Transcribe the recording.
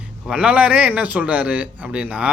வள்ளலாரே என்ன சொல்கிறாரு அப்படின்னா,